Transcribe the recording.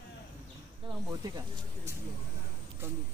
Kala boteka.